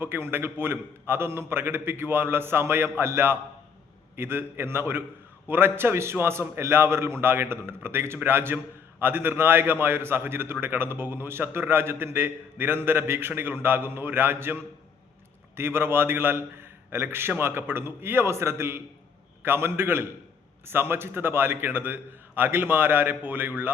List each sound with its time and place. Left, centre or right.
0.0 s a man's voice: right